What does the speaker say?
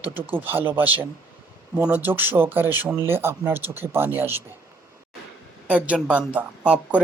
কতটুকু ভালোবাসেন, মনোযোগ সহকারে শুনলে আপনার চোখে পানি আসবে। একজন বান্দা পাপ করে।